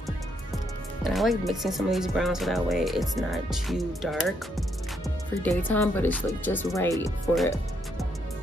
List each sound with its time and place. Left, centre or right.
1.0 s speech: centre